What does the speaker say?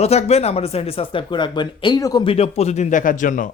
ভালো থাকবেন, আমাদের চ্যানেলটি সাবস্ক্রাইব করে রাখবেন এইরকম ভিডিও প্রতিদিন দেখার জন্য।